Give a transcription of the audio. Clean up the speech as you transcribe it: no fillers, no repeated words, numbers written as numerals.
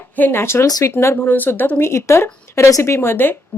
हे natural sweetener म्हणून सुद्धा तुम्ही इतर रेसिपीमध्ये.